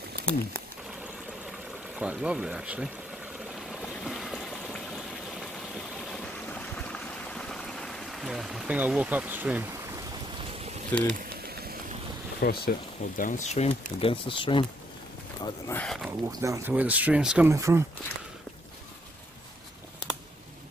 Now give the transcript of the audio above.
Quite lovely actually. Yeah, I think I'll walk upstream to cross it, or downstream, against the stream. I don't know. I'll walk down to where the stream's coming from.